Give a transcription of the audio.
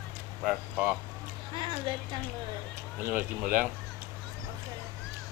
ไปพอ ให้อันเล็กจังเลย มันจะไปกินหมดแล้ว โอเค